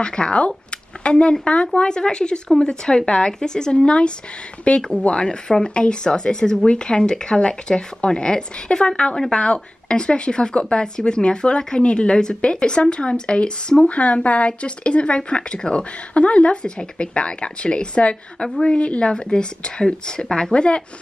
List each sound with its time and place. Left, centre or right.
0.0 s a woman's voice: left
3.7 s a woman's voice: left
12.5 s speech: left
16.1 s speech: left
16.6 s a woman's voice: left
20.5 s speech: left